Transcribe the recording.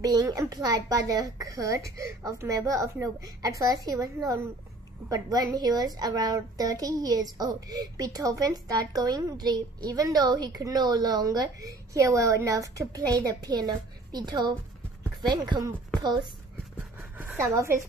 Being employed by the court of member of noble. At first he was known, but when he was around 30 years old, Beethoven started going deaf. Even though he could no longer hear well enough to play the piano, Beethoven composed some of his